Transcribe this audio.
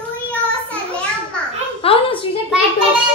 అవును శ్రీజకి.